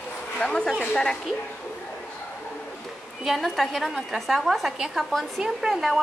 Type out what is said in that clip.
Vamos a sentar aquí. Ya nos trajeron nuestras aguas. Aquí en Japón siempre el agua